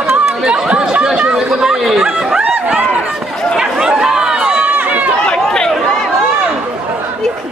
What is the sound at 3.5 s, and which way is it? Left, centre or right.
Speech, centre.